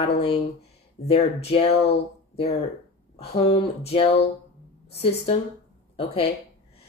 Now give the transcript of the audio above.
Modeling their gel, their home gel system, okay?